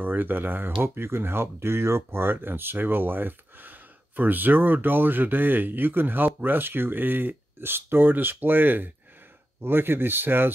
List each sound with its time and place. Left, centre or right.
0.0 s speech: right